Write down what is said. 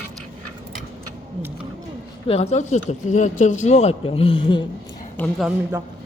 내가 써주셨어. 제가 주워갈게요. 감사합니다.